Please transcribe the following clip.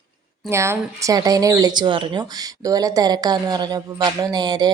ഞാൻ ചേട്ടായിനെ വിളിച്ചു പറഞ്ഞു, ഇതുപോലെ തിരക്കാന്ന് പറഞ്ഞപ്പോൾ പറഞ്ഞു നേരെ.